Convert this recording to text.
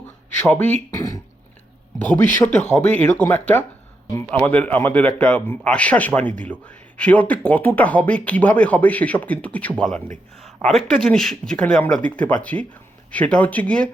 সবই ভবিষ্যতে হবে এরকম একটা আমাদের একটা আশ্বাস বাণী দিল। সে অর্থে কতটা হবে, কিভাবে হবে, সেসব কিন্তু কিছু বলার নেই। আরেকটা জিনিস যেখানে আমরা দেখতে পাচ্ছি সেটা হচ্ছে গিয়ে।